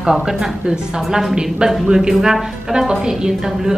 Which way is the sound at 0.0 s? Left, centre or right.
Centre.